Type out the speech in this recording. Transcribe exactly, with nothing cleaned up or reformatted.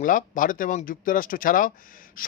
সংলাপ। ভারত এবং যুক্তরাষ্ট্র ছাড়াও।